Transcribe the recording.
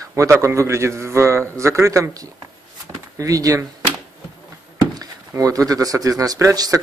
Вот так он выглядит в закрытом виде. Вот это, соответственно, спрячется.